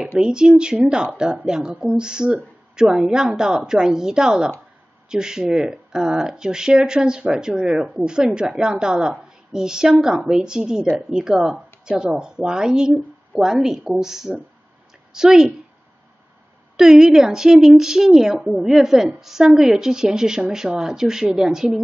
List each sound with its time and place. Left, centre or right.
0.2 s a woman's voice: centre
16.7 s a woman's voice: centre